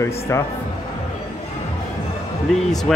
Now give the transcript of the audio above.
Stuff. Lee's.